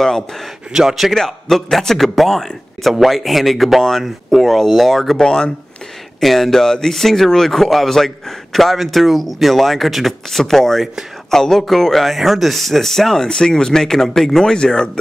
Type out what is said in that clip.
I'll check it out. Look, that's a Gaban. It's a white-handed Gaban or a Lar Gaban. And these things are really cool. I was like driving through, you know, Lion Country Safari. I look over, I heard this sound, and this thing was making a big noise there.